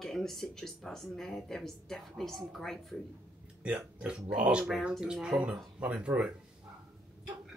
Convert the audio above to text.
Getting the citrus buzz in there. There is definitely some grapefruit. Yeah, there's raspberry. It's prominent running through it.